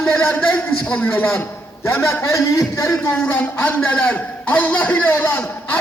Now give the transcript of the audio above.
Annelerden güç alıyorlar. Demek o yiğitleri doğuran anneler Allah ile olan.